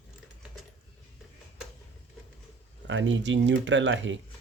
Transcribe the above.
आणि जी न्यूट्रल आहे.